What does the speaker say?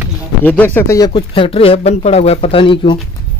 ये देख सकते हैं ये कुछ फैक्ट्री है, बंद पड़ा हुआ है, पता नहीं क्यों।